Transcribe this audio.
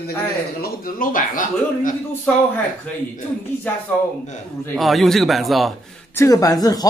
那个楼板了。左右邻居都烧还可以，就你一家烧不如这个。啊，用这个板子啊，这个板子好。